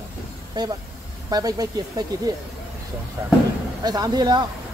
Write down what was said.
ไปกี่ที่ สองสาม ไปสามที่แล้ว